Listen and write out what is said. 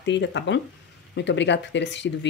Tá bom? Muito obrigada por ter assistido o vídeo.